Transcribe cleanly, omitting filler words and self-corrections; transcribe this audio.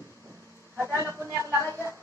खटा लोग को नेक लगाइए।